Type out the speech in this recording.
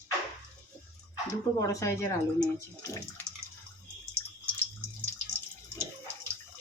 দুটো বড় সাইজের আলু নিয়েছি।